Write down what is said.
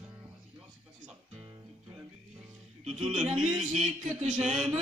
Toute la musique que j'aime.